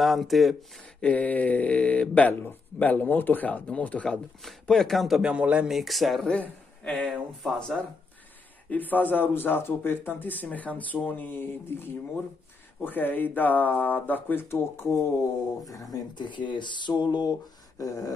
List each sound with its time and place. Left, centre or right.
0.0 s speech: centre
1.0 s speech: left
4.6 s speech: centre
5.2 s a man's voice: centre
5.7 s speech: centre
6.2 s a man's voice: centre
7.5 s speech: centre
8.6 s speech: left
14.5 s speech: left
15.6 s speech: left
17.7 s a sound: left